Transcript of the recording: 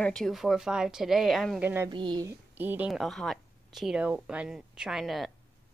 245. Today I'm gonna be eating a hot Cheeto and trying to.